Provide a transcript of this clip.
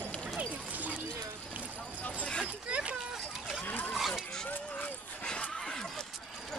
Look at Grandpa. Cheese.